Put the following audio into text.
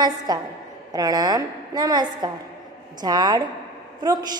નમસ્કાર, પ્રણામ, નમસ્કાર. ઝાડ, વૃક્ષ.